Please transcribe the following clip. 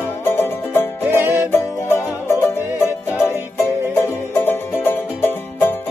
Te henua o te taike.